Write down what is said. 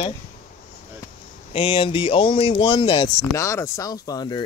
And the only one that's not a southbounder